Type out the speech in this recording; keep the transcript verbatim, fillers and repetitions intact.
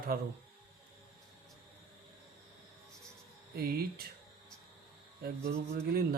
আঠারো, এইট, এক ঘর উপরে গেলে।